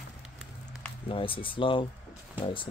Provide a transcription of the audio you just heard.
Nice and slow, nice.